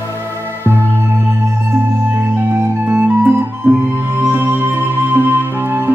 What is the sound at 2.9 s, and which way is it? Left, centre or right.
Music, right.